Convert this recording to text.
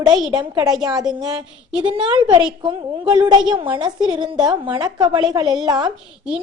இடம் கிடையாதுங்க. இது நாள் வரைக்கும் உங்களுடைய மனசில் இருந்த மனக்கவலைகள் எல்லாம் இனி